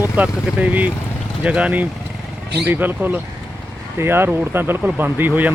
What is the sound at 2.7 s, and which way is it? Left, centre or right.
Speech, right.